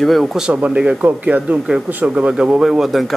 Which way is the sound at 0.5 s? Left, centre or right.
Right.